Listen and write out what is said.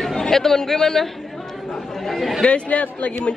Temen gue mana? Guys, lihat lagi.